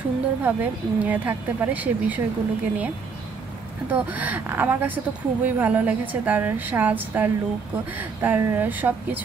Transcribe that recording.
সুন্দরভাবে থাকতে পারে সে বিষয়গুলোকে নিয়ে। তো আমার কাছে তো খুবই ভালো লেগেছে তার সাজ, তার লুক, তার সব কিছু।